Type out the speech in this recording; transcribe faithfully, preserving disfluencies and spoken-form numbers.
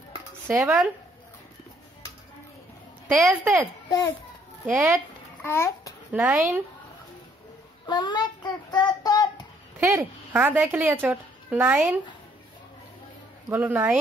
Seven, तेज तेज, eight, eight, nine, mummy तो तो फिर हाँ देख लिया चोट, नाइन बोलो नाइन।